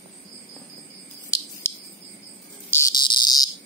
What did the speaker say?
(no speech)